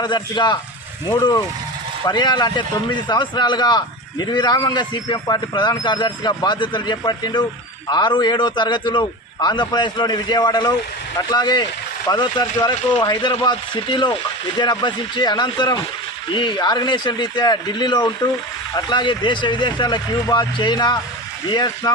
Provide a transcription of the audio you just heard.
కార్యదర్శిగా 3 పర్యాలు అంటే 9 సంవత్సరాలుగా నిర్విరామంగా సిపిఎం పార్టీ ప్రధాన కార్యదర్శిగా బాధ్యతలు చేపట్టిండు. 6, 7వ తరగతులు ఆంధ్రప్రదేశ్లోని విజయవాడలో, అట్లాగే 10వ తరగతి వరకు హైదరాబాద్ సిటీలో విద్యను అభ్యసించి అనంతరం ఈ ఆర్గనైజేషన్ రీత్యా ఢిల్లీలో ఉంటూ అట్లాగే దేశ విదేశాల క్యూబా, చైనా, వియత్నాం.